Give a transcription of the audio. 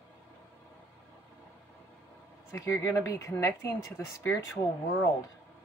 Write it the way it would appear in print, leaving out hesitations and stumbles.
It's like you're going to be connecting to the spiritual world.